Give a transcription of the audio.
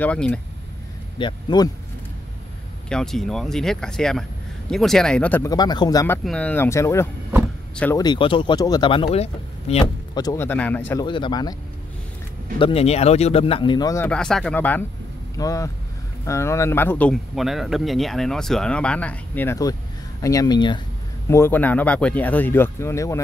Các bác nhìn này, đẹp luôn. Keo chỉ nó cũng zin hết cả xe mà. Những con xe này nó thật với các bác là không dám bắt dòng xe lỗi đâu. Xe lỗi thì có chỗ người ta bán lỗi đấy anh em, có chỗ người ta làm lại xe lỗi người ta bán đấy. Đâm nhẹ nhẹ thôi chứ đâm nặng thì nó rã xác nó bán, nó bán phụ tùng. Còn nó đâm nhẹ nhẹ này nó sửa nó bán lại. Nên là thôi anh em mình mua con nào nó va quẹt nhẹ thôi thì được, nếu con.